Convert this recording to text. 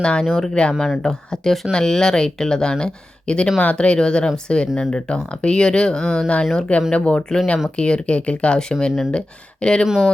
400 ഗ്രാമാണ് കേട്ടോ. അത്യാവശ്യം നല്ല റേറ്റ് ഉള്ളതാണ്. ഇതിന് മാത്രം 20 റംസ് വരുന്നുണ്ട് കേട്ടോ. അപ്പോൾ ഈ ഒരു 400 ഗ്രാമിന്റെ ബോട്ടിലും നമുക്ക് ഈ ഒരു കേക്കിലേക്ക് ആവശ്യം വരുന്നുണ്ട്. ഇതിലൊരു